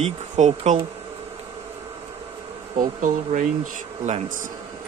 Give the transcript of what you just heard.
Big focal range lens.